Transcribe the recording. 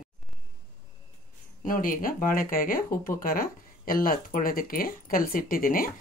ನೋಡಿ, ಈಗ ಬಾಳೆಕಾಯಿಗೆ ಉಪ್ಪು ಖಾರ ಎಲ್ಲ ಹತ್ಕೊಳ್ಳೋದಕ್ಕೆ ಕಲಸಿಟ್ಟಿದ್ದೀನಿ.